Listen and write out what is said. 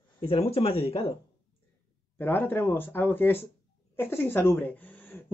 Y será mucho más dedicado. Pero ahora tenemos algo que es... Este es insalubre.